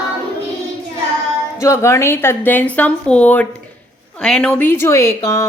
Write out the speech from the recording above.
જો ગણિત અધ્યયન સંપુટ, એનો બીજો એકમ.